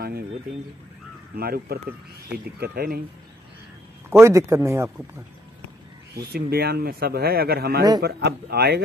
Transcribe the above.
मांगे वो देंगे, हमारे ऊपर तो कोई दिक्कत है नहीं। कोई दिक्कत नहीं आपके ऊपर। उसी बयान में सब है। अगर हमारे ऊपर अब आएगा।